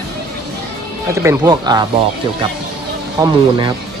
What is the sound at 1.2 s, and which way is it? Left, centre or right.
Speech, centre.